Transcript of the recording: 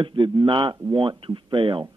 Did not want to fail.